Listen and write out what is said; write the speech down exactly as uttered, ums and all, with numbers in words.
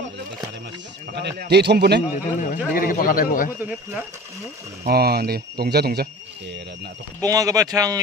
De thom bune. Dike dike pakata bo. Oh, de dongja dongja. Bonga gaba chang.